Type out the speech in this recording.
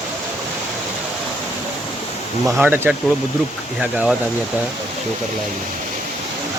महाडच्या टोळ बुद्रुक ह्या गावात आम्ही आता शो करायला आलो.